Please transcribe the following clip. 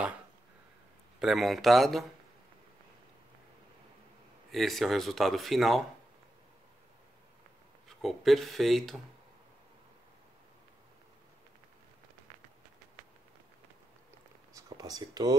Pré-montado. Esse é o resultado final. Ficou perfeito. Os capacitores.